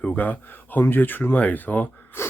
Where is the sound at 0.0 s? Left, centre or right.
Left.